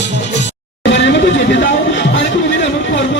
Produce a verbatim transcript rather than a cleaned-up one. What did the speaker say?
এবারের মতো যেতে দাও, আর কোনোদিন এমন করবো।